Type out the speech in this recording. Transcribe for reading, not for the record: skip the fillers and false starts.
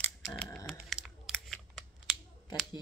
กะทิ